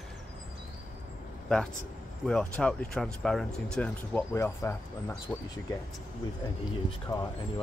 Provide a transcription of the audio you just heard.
That we are totally transparent in terms of what we offer, and that's what you should get with any used car anyway.